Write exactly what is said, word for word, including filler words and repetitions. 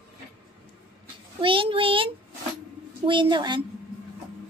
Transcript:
Win, Win. Win đâu anh?